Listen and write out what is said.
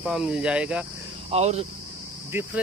मिल जाएगा। और डिफरेंट।